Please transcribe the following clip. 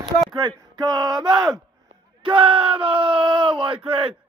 Green, come on! Come on, White Green!